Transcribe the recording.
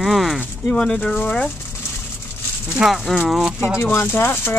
You wanted Aurora? Did you want that for